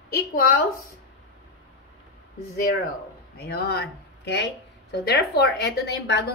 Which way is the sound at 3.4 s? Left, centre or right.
Left.